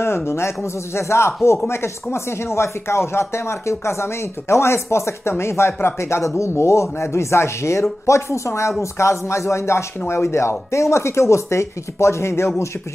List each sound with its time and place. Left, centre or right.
0.0 s speech: left